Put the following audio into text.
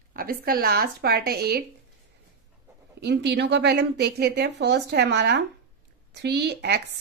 अब इसका last part है 8। इन तीनों का पहले हम देख लेते हैं। फर्स्ट है हमारा 3x।